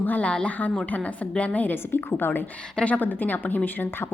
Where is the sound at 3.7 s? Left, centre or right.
Left.